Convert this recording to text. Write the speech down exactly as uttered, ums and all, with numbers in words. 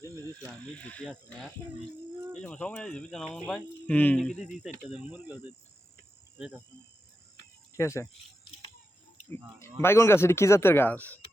হুম। ঠিক আছে। বাইগন গাছ, এটা কি জাতের গাছ?